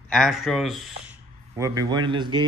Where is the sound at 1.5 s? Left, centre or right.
Centre.